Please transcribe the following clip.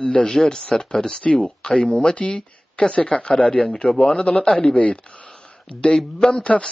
لەژێر سەرپەرستی و قەیمومەتی کەسێکە قەراریان گرتووە، بەوانە دەڵێن ئەهلی بەیت. دەی بەم.